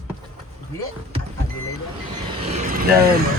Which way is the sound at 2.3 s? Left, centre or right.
Centre.